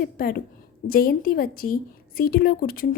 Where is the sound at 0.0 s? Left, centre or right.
Left.